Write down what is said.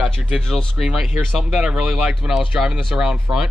Got your digital screen right here. Something that I really liked when I was driving this around front.